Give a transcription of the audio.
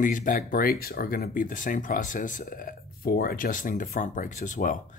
These back brakes are going to be the same process for adjusting the front brakes as well.